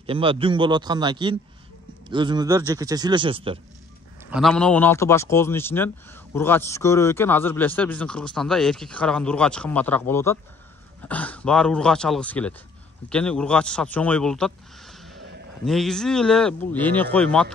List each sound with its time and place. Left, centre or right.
0.0 s speech: centre
4.3 s speech: centre